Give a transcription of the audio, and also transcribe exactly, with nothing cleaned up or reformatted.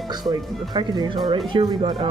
Looks like the packaging is alright. Here we got